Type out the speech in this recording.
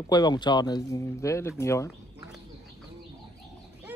Quay vòng tròn này dễ được nhiều lắm.